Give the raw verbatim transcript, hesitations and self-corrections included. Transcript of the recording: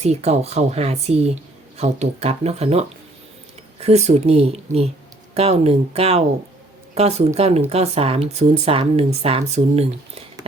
สี่เก้าเข้าห้าสี่เข้าตกกลับเนาะค่ะเนาะ คือสูตรนี้นี่เก้าหนึ่งเก้า เก้าศูนย์เก้าหนึ่งเก้าสามศูนย์สามหนึ่งสามศูนย์หนึ่ง